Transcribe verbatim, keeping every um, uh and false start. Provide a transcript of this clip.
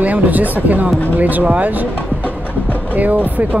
Lembro disso aqui no Lady Lodge. Eu fui com